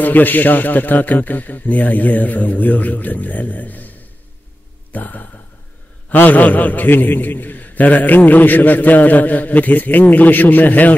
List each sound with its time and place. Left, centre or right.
0.0 s a man's voice: left
4.9 s a man's voice: left